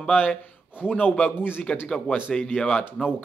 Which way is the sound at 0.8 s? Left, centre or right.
Left.